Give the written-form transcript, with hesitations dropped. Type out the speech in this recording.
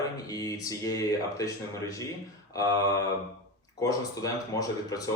І цієї аптечної мережі кожен студент може відпрацьовувати.